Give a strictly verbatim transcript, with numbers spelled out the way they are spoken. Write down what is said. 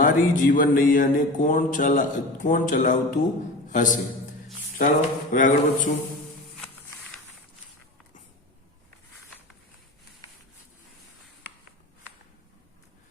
મારી જીવન નૈયાને કોણ ચલા કોણ ચલાવતું હશે? ચાલો, હવે આગળ વધશું.